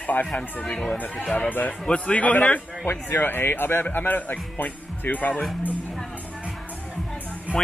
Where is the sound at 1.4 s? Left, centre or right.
Left.